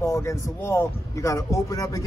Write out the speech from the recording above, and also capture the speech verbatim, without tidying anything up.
Ball against the wall, you gotta open up again.